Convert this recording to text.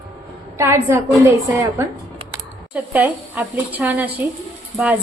ताट झाकून द्यायचं आहे आपण. शकताय आपली छान अशी भाजी.